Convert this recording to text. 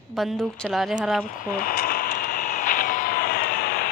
बंदूक चला रहे हरामखोर।